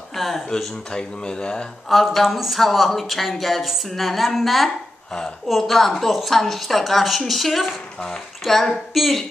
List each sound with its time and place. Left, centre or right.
0.1 s a sound: centre
0.5 s speech: centre
1.9 s speech: centre